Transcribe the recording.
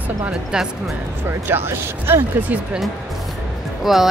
I bought a desk mat for Josh because he's been, well,